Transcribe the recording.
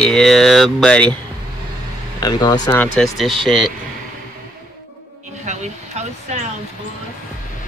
Yeah, buddy. Now we gonna sound test this shit. How it sounds, boys.